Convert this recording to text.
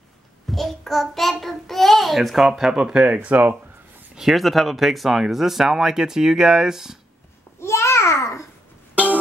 It's called Peppa Pig. It's called Peppa Pig. So here's the Peppa Pig song. Does this sound like it to you guys? Yeah.